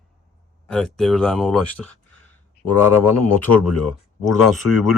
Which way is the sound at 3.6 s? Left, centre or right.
Left.